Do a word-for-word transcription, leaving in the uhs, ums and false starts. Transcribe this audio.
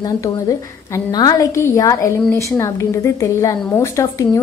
தான் தோணுது. அண்ட் நாளைக்கு யார் எலிமினேஷன் அப்படின்றது தெரியல. And most of the new